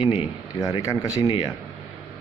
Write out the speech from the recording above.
Ini ditarikan ke sini ya.